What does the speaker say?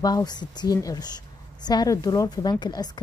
64 قرش. سعر الدولار في بنك الإسكان.